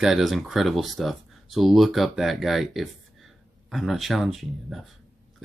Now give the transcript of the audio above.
Guy does incredible stuff. So look up that guy if I'm not challenging you enough.